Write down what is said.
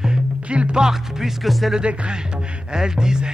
Qu'ils partent puisque c'est le décret, elle disait.